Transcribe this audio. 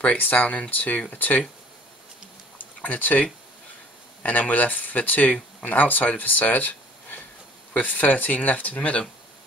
Breaks down into a 2 and a 2, and then we're left with a 2 on the outside of the surd with 13 left in the middle.